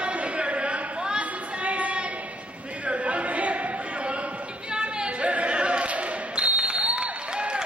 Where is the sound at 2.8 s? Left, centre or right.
Right.